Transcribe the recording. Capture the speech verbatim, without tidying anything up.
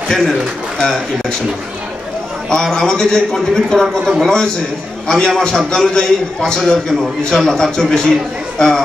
টেনের ইলেকশন। আর আমাকে যে কন্ট্রিবিউট করার কথা বলা হয়েছে, আমি আমার সাধ্যানুযায়ী পাঁচ হাজার কেন, ইনশাল্লাহ তার চেয়েও বেশি।